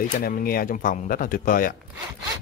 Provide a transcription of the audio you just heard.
Cho anh em nghe trong phòng rất là tuyệt vời ạ.